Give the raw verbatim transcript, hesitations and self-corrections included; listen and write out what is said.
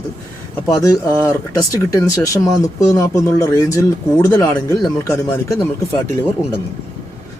അപ്പോൾ അത് ടെസ്റ്റ് കിട്ടിയതിന് ശേഷം ആ മുപ്പത് നാൽപ്പത് എന്നുള്ള റേഞ്ചിൽ കൂടുതലാണെങ്കിൽ നമ്മൾക്ക് അനുമാനിക്കാം നമ്മൾക്ക് ഫാറ്റി ലിവർ ഉണ്ടെന്ന്.